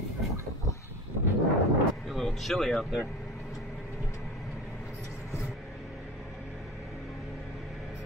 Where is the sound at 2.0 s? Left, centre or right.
Centre.